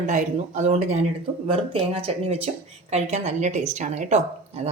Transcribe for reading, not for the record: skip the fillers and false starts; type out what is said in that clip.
ഉണ്ടായിരുന്നു, അതുകൊണ്ട് ഞാനെടുത്തു. വെറും തേങ്ങാ ചട്നി വെച്ചും കഴിക്കാൻ നല്ല ടേസ്റ്റാണ് കേട്ടോ. അതാ.